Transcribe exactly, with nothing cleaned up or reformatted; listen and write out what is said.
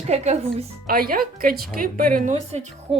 Як гусь. А як качки переносять холод?